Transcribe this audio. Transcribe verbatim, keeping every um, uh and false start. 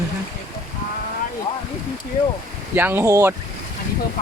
อ๋ออันนี้ชิว ยังโหด อันนี้เพิ่ม